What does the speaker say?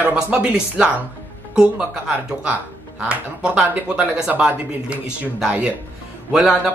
Pero mas mabilis lang kung magka-cardio ka. Ha? Importante po talaga sa bodybuilding is yung diet. Wala na.